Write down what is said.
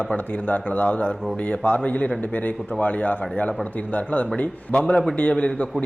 அடையாளப்படுத்தியிருந்தார்கள். அதாவது அவர்களுடைய பார்வையில் 2 பேரை குற்றவாளியாக அடையாளப்படுத்தியிருந்தார்கள். அதன்படி பம்பலப்பிட்டியவில் இருக்கக்கூடிய